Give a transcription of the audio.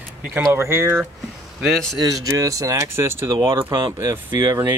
You come over here, this is just an access to the water pump if you ever need.